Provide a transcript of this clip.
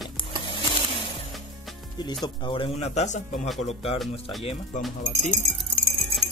Y listo. Ahora en una taza vamos a colocar nuestra yema, vamos a batir.